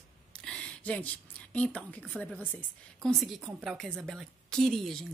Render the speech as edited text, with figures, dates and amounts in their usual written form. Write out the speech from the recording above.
Gente, então, o que que eu falei pra vocês? Consegui comprar o que a Isabela queria, gente.